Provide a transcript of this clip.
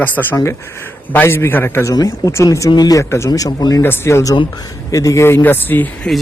রাস্তার সঙ্গে 22 বিঘার একটা জমি, উঁচু নিচু মিলিয়ে একটা জমি, সম্পূর্ণ ইন্ডাস্ট্রিয়াল জোন। এদিকে ইন্ডাস্ট্রি, এই।